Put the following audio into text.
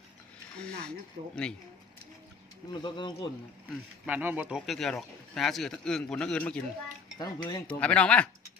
มันหนายังตก นี่ มันตกก็ต้องคนนะ บ้านเฮาบ่ตกจักเทื่อดอก ไปหาซื้อทั้งอึ่งพุ่นทั้งอื่นมากิน ทั้งเพื่อยังตก มาพี่น้องมา